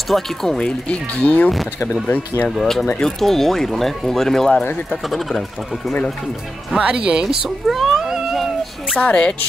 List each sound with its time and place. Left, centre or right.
0.1 s speech: centre
0.6 s speech: left
1.1 s speech: left
1.5 s speech: centre
2.0 s speech: left
2.5 s speech: centre
6.8 s speech: right
7.4 s speech: centre
8.0 s cat: centre
8.9 s speech: left